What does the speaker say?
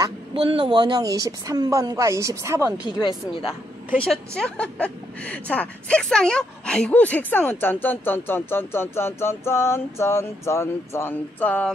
약분 원형 23번과 24번 비교했습니다. 되셨죠? 자, 색상이요? 아이고, 색상은 짠짠짠짠짠짠짠짠짠짠짠짠.